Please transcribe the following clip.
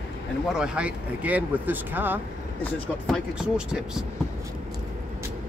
And what I hate again with this car is it's got fake exhaust tips.